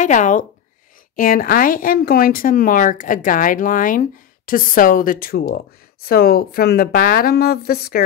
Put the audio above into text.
Out, and I am going to mark a guideline to sew the tulle. So from the bottom of the skirt.